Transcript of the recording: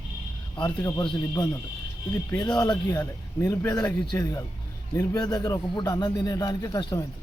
ఆర్థిక పరిస్థితులు ఇబ్బంది ఉంటుంది. ఇది పేదవాళ్ళకి ఇవ్వాలి, నిరుపేదలకు ఇచ్చేది కాదు. నిరుపేద దగ్గర ఒక పూట అన్నం తినడానికే కష్టమవుతుంది.